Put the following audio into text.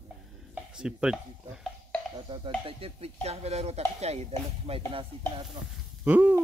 ស៊ីព្រិច តែតិចទៀតព្រិចចាស់វារត់តែខ្ចីតែលើកថ្មីតាណាស៊ីតាណាទៅ។